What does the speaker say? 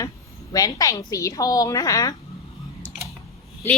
แหวนแต่งสีทองนะคะ